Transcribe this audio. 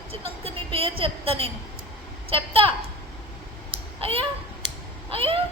వచ్చినాక నీ పేరు చెప్తా, నేను చెప్తా. అయ్యా అయ్యా.